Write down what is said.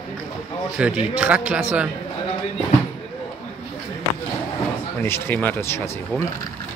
Für die Truckklasse. Und ich drehe mal das Chassis rum.